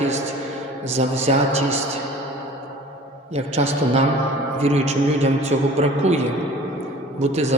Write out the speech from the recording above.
Завзятість. Як часто нам, віруючим людям, цього бракує, бути.